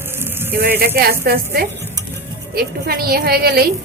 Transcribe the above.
এবার এটাকে আস্তে আস্তে একটুখানি ইয়ে হয়ে গেলেই।